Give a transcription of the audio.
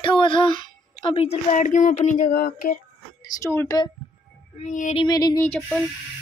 बैठा हुआ था, अब इधर बैठ गया हूँ अपनी जगह आके स्टूल पे। ये रही मेरी नई चप्पल।